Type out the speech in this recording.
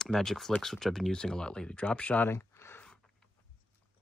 Magic Flicks, which I've been using a lot lately, drop shotting.